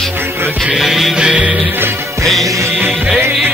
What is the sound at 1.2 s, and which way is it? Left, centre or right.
Music, right.